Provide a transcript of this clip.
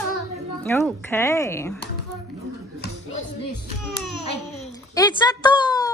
Okay. What's this? Ay. It's a toy!